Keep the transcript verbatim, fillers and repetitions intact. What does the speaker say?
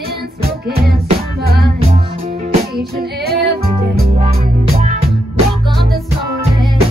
Smoking so much each and every day. Woke up this morning.